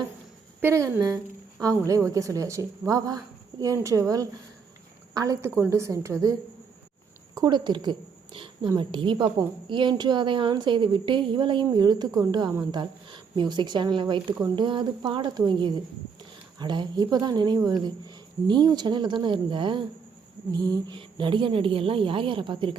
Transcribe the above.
பிறகு என்ன, அவங்களே ஓகே சொல்லியாச்சு. வா வா என்றவள் அழைத்து கொண்டு சென்றது கூடத்திற்கு. நம்ம டிவி பார்ப்போம் என்று அதை ஆன் செய்துவிட்டு இவளையும் இழுத்து கொண்டு அமர்ந்தாள். மியூசிக் சேனலை வைத்துக்கொண்டு அது பாட துவங்கியது. அட, இப்போ தான் நினைவு வருது, நீயும் சென்னையில் தானே இருந்த? நீ நடிகர் நடிகையெல்லாம் யார் யாரை பார்த்துருக்க?